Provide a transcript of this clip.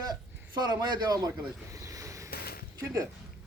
Su aramaya devam arkadaşlar. Şimdi.